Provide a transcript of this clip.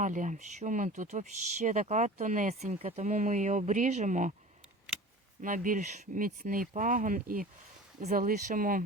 Далі, що ми тут? Взагалі така тонесенька, тому ми її обріжемо на більш міцний пагон і залишимо.